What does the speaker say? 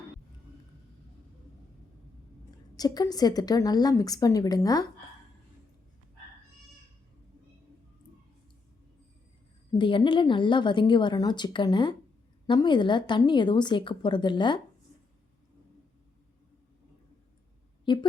Chicken சேர்த்துட்டு நல்லா mix பண்ணி விடுங்க. இந்த எண்ணெயில் நல்லா வதங்கி வரணும் சிக்கனு. நம்ம இதில் தண்ணி எதுவும் சேர்க்க போகிறதில்ல. இப்போ